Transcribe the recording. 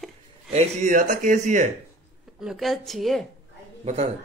ऐसी जाता कैसी है? क्या अच्छी है। बता।